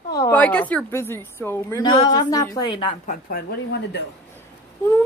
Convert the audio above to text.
But I guess you're busy, so maybe I'll just No, I'm not leave. playing nothing, Pun Pun. What do you want to do? I don't